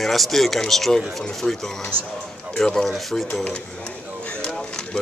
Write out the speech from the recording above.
And I still kind of struggle from the free throw line, airball the free throw. But.